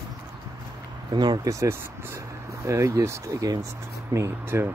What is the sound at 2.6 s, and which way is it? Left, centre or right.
Speech, right.